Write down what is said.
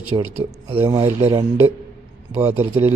കൊടുത്തു. അതേമാതിരിയുള്ള രണ്ട് പാത്രത്തിൽ.